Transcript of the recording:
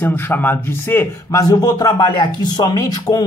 Sendo chamado de C, mas eu vou trabalhar aqui somente com